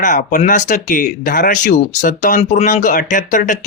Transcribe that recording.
50%, Dharashiv 57.78%.